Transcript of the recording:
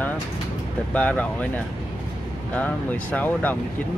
Đó, thịt ba rọi nè. Đó, 16 đồng.